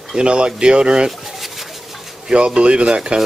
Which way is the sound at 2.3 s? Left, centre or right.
Right.